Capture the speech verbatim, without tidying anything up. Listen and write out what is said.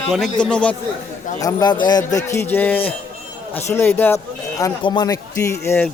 অনেক ধন্যবাদ। আমরা আহ, দেখি যে আসলে এটা আনকমন একটি আহ,